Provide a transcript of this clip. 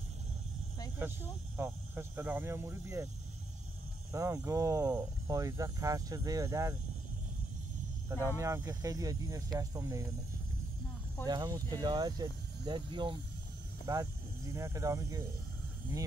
ها، خش قلامی اموری بیه. سلام گو فایزه قرچ زی در. قلامی هم که خیلی دینش گشتم نیرمش. ده همون طلایه در بیوم، بعد زینه قلامی که.